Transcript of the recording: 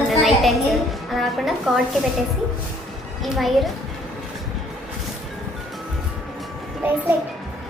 Night times అలా కాకుండా కార్డ్కి పెట్టేసి ఈ వైర్ బ్రేస్లెట్.